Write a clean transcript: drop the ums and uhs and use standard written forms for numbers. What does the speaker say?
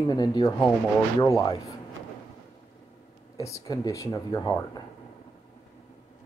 Into your home or your life. It's the condition of your heart.